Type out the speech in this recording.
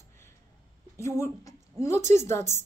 You will notice that.